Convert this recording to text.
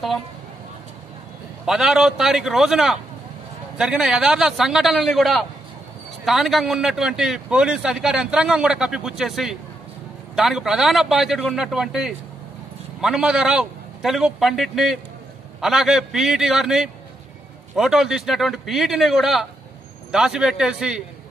16వ తారీఖు రోజున జరిగిన యథార్థ సంఘటనల్ని కూడా స్థానికంగా ఉన్నటువంటి పోలీసు అధికార యంత్రాంగం కూడా కప్పిపుచ్చేసి దానికి ప్రధాన బాధ్యతగా ఉన్నటువంటి మన్మథరావు తెలుగు పండిట్ని, అలాగే పీఈటీ గారిని, ఫోటోలు తీసినటువంటి పీఈటీని కూడా దాచిపెట్టేసి.